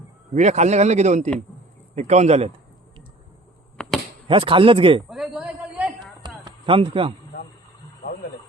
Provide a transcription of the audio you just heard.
विरा खालनं खालनं घे, दोन तीन 51 झालेत. ह्याच खालनंच घे. थांब थांब.